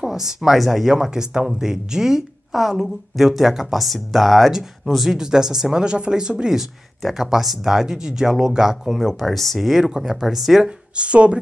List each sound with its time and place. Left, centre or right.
0.1 s speech: centre
5.1 s speech: centre
11.0 s speech: right